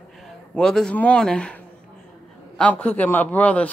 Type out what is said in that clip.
Well, this morning, I'm cooking my brother's.